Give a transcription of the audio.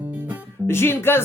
Жінка.